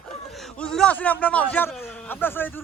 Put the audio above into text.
হুজুর আছেন আপনার মালয়েশিয়ার, আমরা সৈয়দুর।